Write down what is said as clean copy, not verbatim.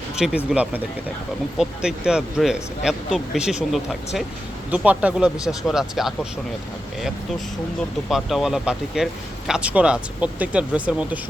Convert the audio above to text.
Three পিসগুলো আপনাদেরকে দেখাবো এবং প্রত্যেকটা ড্রেস এত বেশি সুন্দর থাকছে। দোপাট্টাগুলো বিশেষ করে আজকে আকর্ষণীয় থাকবে। এত সুন্দর দোপাট্টাওয়ালা বাটিকের কাজ করা আছে প্রত্যেকটা ড্রেসের মধ্যে।